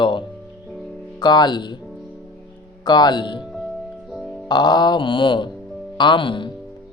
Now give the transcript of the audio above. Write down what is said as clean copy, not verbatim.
কাল, কাল। আম, আম।